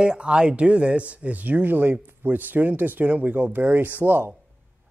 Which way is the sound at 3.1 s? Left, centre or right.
Right.